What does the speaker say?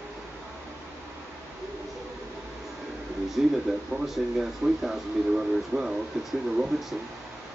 The New Zealander, promising 3,000 metre runner as well, Katrina Robinson.